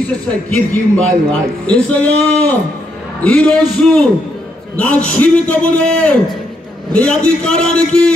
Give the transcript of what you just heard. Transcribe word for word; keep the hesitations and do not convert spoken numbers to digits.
Jesus, I give you my life. యేసయ్యా, ఈరోజు నా జీవితమును నీ అధికారానికి.